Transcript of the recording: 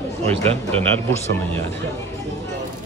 O yüzden döner Bursa'nın yani.